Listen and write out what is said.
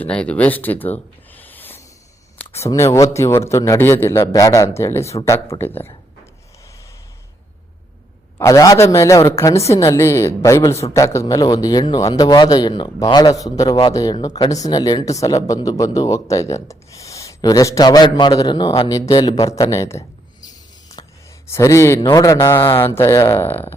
ಇದು ವೇಸ್ಟ್, ಇದು ಸುಮ್ಮನೆ ಓದ್ತೀವಿ ಹೊರತು ನಡೆಯೋದಿಲ್ಲ, ಬೇಡ ಅಂತೇಳಿ ಸುಟ್ಟಾಕ್ಬಿಟ್ಟಿದ್ದಾರೆ. ಅದಾದ ಮೇಲೆ ಅವ್ರ ಕನಸಿನಲ್ಲಿ ಬೈಬಲ್ ಸುಟ್ಟಾಕಿದ ಮೇಲೆ ಒಂದು ಹೆಣ್ಣು, ಅಂದವಾದ ಹೆಣ್ಣು, ಬಹಳ ಸುಂದರವಾದ ಹೆಣ್ಣು ಕನಸಿನಲ್ಲಿ 8 ಸಲ ಬಂದು ಬಂದು ಹೋಗ್ತಾ ಇದೆ ಅಂತೆ. ಇವ್ರು ಎಷ್ಟು ಅವಾಯ್ಡ್ ಮಾಡಿದ್ರೂ ಆ ನಿದ್ದೆಯಲ್ಲಿ ಬರ್ತಾನೆ ಇದೆ. ಸರಿ ನೋಡೋಣ ಅಂತ.